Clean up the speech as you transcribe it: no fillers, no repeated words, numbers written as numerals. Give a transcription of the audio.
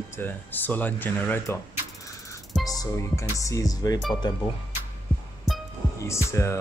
Solar generator. So you can see it's very portable. It's